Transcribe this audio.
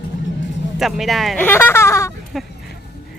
จำไม่ได้เลย